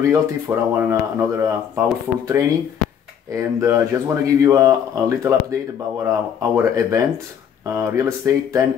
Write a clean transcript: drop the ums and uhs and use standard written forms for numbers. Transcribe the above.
Realty for another powerful training, and just want to give you a little update about our event, Real Estate 10